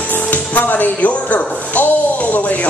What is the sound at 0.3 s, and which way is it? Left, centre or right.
Speech, left.